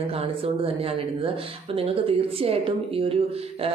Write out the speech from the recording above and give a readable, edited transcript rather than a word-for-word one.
കാണിച്ചുകൊണ്ട് തന്നെയാണ് ഇടുന്നത്. അപ്പോൾ നിങ്ങൾക്ക് തീർച്ചയായിട്ടും ഈ ഒരു